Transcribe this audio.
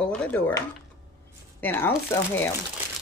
Over the door. Then I also have